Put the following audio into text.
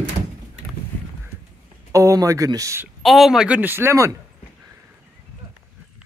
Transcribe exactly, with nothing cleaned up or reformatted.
Oh my goodness. Oh my goodness, lemon!